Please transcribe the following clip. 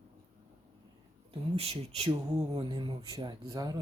Тому що чого вони мовчать зараз?